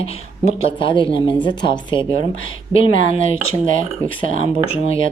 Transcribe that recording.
Mutlaka dinlemenizi tavsiye ediyorum. Bilmeyenler için de yükselen burcunu ya